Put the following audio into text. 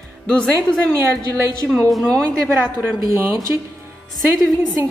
200 ml de leite morno ou em temperatura ambiente, 125